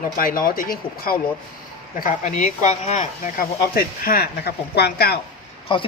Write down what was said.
ลงไปล้อจะยิ่งหุบเข้ารถนะครับ อันนี้กว้าง 5 นะครับผมออฟเซ็ต5นะครับผมกว้าง 9 ขอบ